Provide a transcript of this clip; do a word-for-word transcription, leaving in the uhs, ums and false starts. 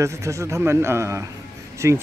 这是这是他们呃星。